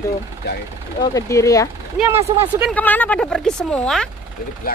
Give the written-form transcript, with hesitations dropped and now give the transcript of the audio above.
Oh, Kediri ya. Ini yang masuk-masukin kemana pada pergi semua?